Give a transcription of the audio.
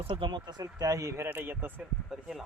जसं जमत असेल त्या ही व्हेरायटी येत असेल तर हे लावा.